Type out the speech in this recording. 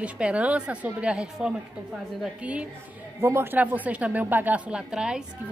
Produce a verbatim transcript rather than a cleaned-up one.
Esperança, sobre a reforma que estão fazendo aqui. Vou mostrar a vocês também o bagaço lá atrás, que